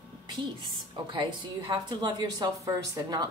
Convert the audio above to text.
peace, okay? So you have to love yourself first and not